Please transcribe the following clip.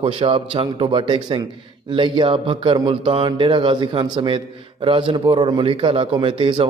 Khushab, Jhang, Toba take Singh, लैया, भक्कर, मुल्तान, डेरा गाजी खान समेत राजनपुर और मुल्हिका इलाकों में तेज़।